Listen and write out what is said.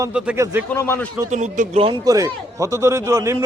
থেকে যে কোনো মানুষ নতুন উদ্যোগ গ্রহণ করে হতদরিদ্র নিম্ন।